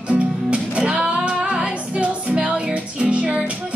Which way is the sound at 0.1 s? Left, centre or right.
Right.